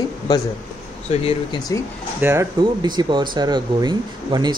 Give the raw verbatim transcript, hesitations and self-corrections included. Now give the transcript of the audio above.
Buzzer. So here we can see there are two D C powers are going. One is